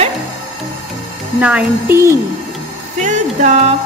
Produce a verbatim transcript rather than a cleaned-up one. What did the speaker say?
nineteen. Fill the